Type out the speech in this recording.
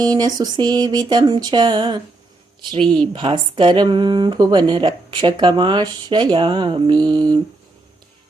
सुसेवितं च श्रीभास्करं भुवनरक्षकमाश्रयामि.